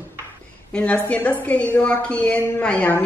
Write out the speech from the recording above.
En las tiendas que he ido aquí en Miami,